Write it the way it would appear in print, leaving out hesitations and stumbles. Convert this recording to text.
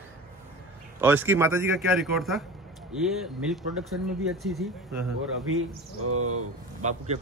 और इसकी माता जी का क्या रिकॉर्ड था? ये मिल्क प्रोडक्शन में भी अच्छी थी। और अभी बापू के।